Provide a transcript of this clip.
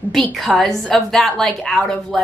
Because of that, like, out of left